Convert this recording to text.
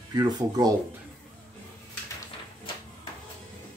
Beautiful gold.